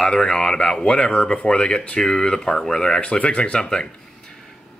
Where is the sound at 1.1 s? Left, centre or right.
Left.